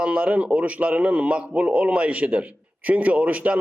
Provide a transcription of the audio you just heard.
Oruçlarının makbul olmayışıdır. Çünkü oruçtan